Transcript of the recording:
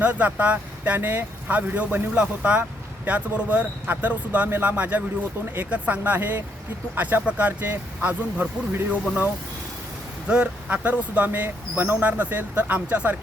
न जाता त्याने हा व्हिडिओ बनवला होता. त्याचबरोबर अथर्व सुदामेला माझ्या व्हिडिओतून एकच सांगणं आहे की तू अशा प्रकारचे अजून भरपूर व्हिडिओ बनव. जर अथर्व सुदामे बनवणार नसेल तर आमच्यासारखे.